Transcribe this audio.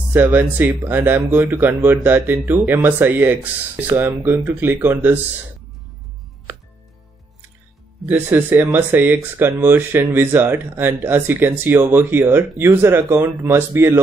7-zip, and I'm going to convert that into MSIX. So I'm going to click on this. This is MSIX conversion wizard, and as you can see over here, user account must be a